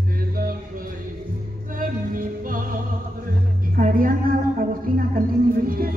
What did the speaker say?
Ariana Agustina Cantini Ríquez.